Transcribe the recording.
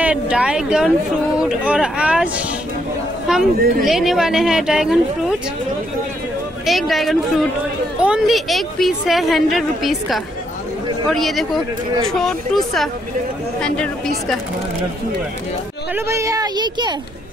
Dragon fruit और आज हम लेने वाले हैं ड्रैगन फ्रूट। एक dragon fruit only एक पीस है 100 रुपीस का। और ये देखो छोटू सा 100 रुपीस का। हेलो भैया, ये क्या?